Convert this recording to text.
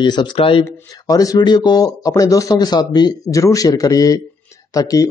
Subscribe और इस video को अपने दोस्तों के साथ भी जरूर शेयर करिए ताकि।